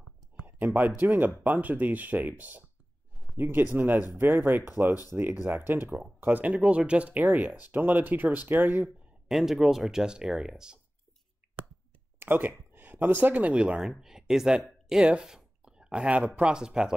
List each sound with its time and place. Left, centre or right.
0.5 s speech: right
6.4 s speech: centre
9.3 s speech: centre
11.4 s a sound: right
12.2 s speech: right
13.7 s speech: centre
15.3 s a sound: centre
16.3 s speech: centre